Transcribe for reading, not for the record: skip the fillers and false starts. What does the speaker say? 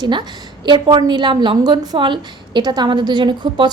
না। এরপর নিলাম লঙ্ঘন ফল, এটা তো আমাদের দুজনে খুব।